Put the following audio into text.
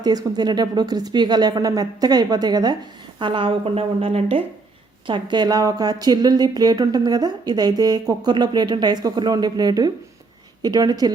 తీసుకుని తినేటప్పుడు క్రిస్పీగా లేకుండా మెత్తగా అయిపోతాయి కదా. అలా అవ్వకుండా ఉండాలంటే చక్కగా ఇలా ఒక చిల్లుల్ది ప్లేట్ ఉంటుంది కదా, ఇదైతే కుక్కర్లో ప్లేట్, రైస్ కుక్కర్లో ఉండే ప్లేటు. ఇటువంటి చిల్లు.